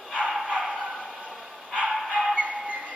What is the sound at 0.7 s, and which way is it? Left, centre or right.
Bow-wow, right.